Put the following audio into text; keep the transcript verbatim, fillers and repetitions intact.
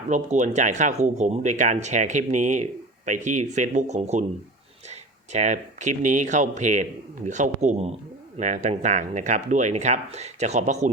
รบกวนจ่ายค่าครูผมโดยการแชร์คลิปนี้ไปที่ Facebook ของคุณ แชร์คลิปนี้เข้าเพจหรือเข้ากลุ่มนะต่างๆนะครับด้วยนะครับ จะขอบพระคุณ